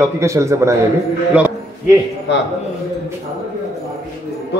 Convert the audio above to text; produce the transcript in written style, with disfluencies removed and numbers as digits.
लौकी के शेल से बना है ये भी। ये हाँ। तो।